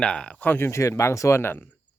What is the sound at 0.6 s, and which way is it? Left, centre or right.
Speech, left.